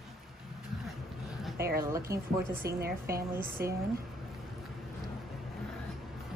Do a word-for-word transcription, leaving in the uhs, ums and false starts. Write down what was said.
They are looking forward to seeing their families soon.